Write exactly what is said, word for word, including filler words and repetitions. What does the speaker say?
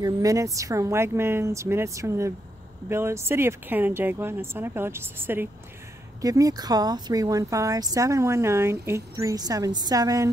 You're minutes from Wegmans, minutes from the village, city of Canandaigua, and it's not a village, it's a city. Give me a call, three one five, seven one nine, eight three seven seven.